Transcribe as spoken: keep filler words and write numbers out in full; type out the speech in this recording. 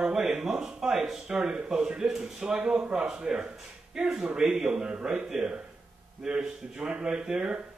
Away, and most bites start at a closer distance. So I go across there. Here's the radial nerve right there. There's the joint right there.